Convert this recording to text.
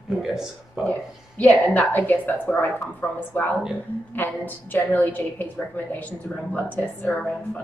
I guess. But Yeah, and that, I guess that's where I come from as well. Yeah. And generally GP's recommendations around blood tests are around